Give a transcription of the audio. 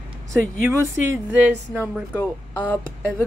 So you will see this number go up. If it